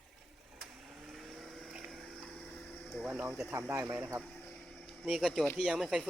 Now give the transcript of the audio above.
ดูว่าน้องจะทำได้ไหมนะครับ นี่ก็โจทย์ที่ยังไม่เคย